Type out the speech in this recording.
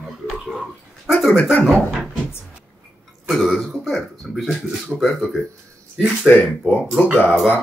L'altra metà no. Poi cosa si è scoperto? Semplicemente si è scoperto che il tempo lo dava.